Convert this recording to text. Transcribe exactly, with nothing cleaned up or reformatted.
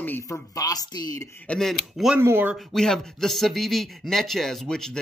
From Vosteed. And then one more, we have the Civivi Natchez, which the